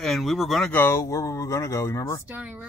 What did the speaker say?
And we were going to go, where were we going to go, remember? Stony River.